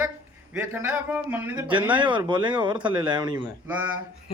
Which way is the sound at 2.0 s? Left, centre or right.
Centre.